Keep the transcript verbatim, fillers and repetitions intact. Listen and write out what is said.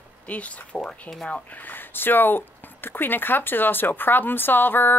These four came out. So the Queen of Cups is also a problem solver.